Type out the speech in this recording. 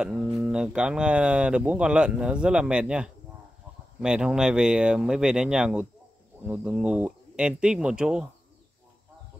Cán được 4 con lợn rất là mệt nha. Mệt, hôm nay về mới về đến nhà ngủ yên tích một chỗ.